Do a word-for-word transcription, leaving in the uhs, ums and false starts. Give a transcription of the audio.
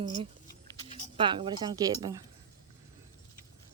ป้าก็บ่ได้สังเกตเบิ่ง